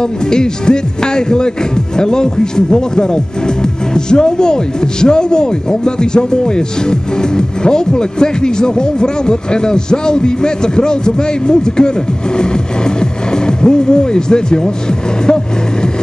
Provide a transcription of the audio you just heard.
Dan is dit eigenlijk een logisch vervolg daarop. Zo mooi, omdat hij zo mooi is. Hopelijk technisch nog onveranderd en dan zou die met de grote mee moeten kunnen. Hoe mooi is dit, jongens? Ho.